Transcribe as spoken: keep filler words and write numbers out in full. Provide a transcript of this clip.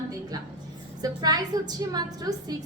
দেখলাম। So price হচ্ছে মাত্র সিক্স।